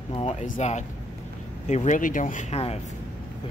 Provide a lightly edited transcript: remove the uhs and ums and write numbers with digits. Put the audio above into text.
Mall is that they really don't have.